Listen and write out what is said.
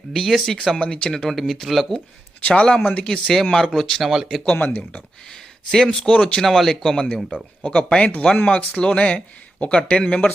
డిఎస్సికి సంబంధించినటువంటి మిత్రులకు చాలామందికి సేమ్ మార్కులు వచ్చిన వాళ్ళు ఎక్కువ మంది ఉంటారు, సేమ్ స్కోర్ వచ్చిన వాళ్ళు ఎక్కువ మంది ఉంటారు. ఒక 0.1 మార్క్స్లోనే ఒక 10 మెంబర్స్.